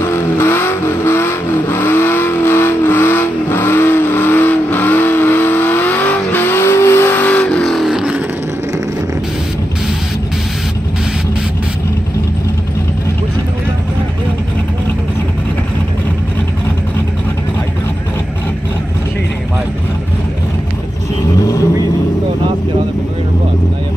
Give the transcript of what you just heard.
What you know about that? Hell yeah, cheating in my opinion, but still. It's cheating. It's too easy. Just throw a NOS kit on there for $300. Now you have